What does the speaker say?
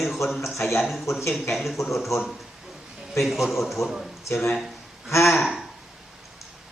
รือคนขยันหรือคนเข้มแข็งหรือคนอดทน เป็นคนอดทนใช่ไหมห้า